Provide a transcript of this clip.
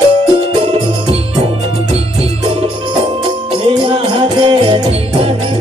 આજે.